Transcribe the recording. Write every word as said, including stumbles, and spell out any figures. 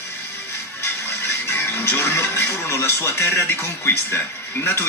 Un giorno furono la sua terra di conquista. Nato